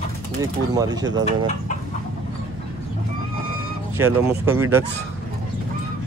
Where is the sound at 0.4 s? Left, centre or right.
Centre.